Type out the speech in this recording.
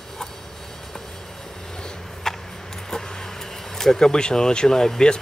Как обычно, начинаю без